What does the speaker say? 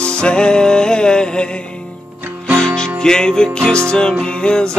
Say. She gave a kiss to me as